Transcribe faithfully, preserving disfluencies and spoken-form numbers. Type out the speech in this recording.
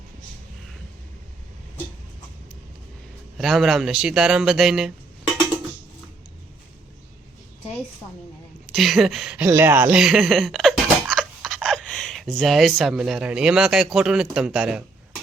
રામ રામ ને સીતારામ બધાયને. જય સ્વામિનારાયણ. લે હાલે, જય સ્વામિનારાયણ. એમાં કઈ ખોટું નથી તમ તારે.